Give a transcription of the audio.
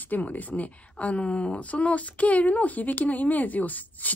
してもですね、そのスケールの響きのイメージを知